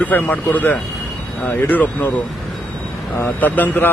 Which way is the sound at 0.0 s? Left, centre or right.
Left.